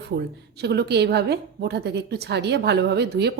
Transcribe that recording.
ফুল, সেগুলোকে এইভাবে বোটা থেকে একটু ছাড়িয়ে ভালোভাবে ধুয়ে।